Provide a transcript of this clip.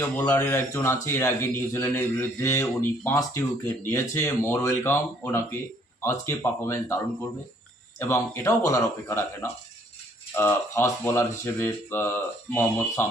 বোলারের একজন আছে, এর আগে নিউজিল্যান্ডের বিরুদ্ধে উনি 5টি উইকেট নিয়েছে। মোর welcome ওনাকে, আজকে পারফরমেন্স দারুণ করবে এবং এটাও বলার অপেক্ষা রাখে না। ফাস্ট বোলার হিসেবে মোহাম্মদ।